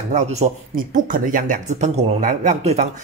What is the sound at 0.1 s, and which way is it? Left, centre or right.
Speech, right.